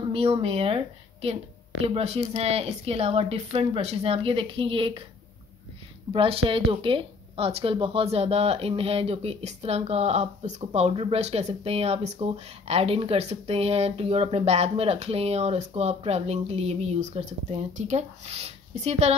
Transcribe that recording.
मियो mayor के brushes हैं। इसके अलावा डिफरेंट ब्रशेज़ हैं। आप ये देखें, ये एक ब्रश है जो कि आजकल बहुत ज़्यादा इन है, जो कि इस तरह का आप इसको पाउडर ब्रश कह सकते हैं, आप इसको ऐड इन कर सकते हैं टू your अपने बैग में रख लें और इसको आप ट्रैवलिंग के लिए भी यूज़ कर सकते हैं, ठीक है। इसी तरह।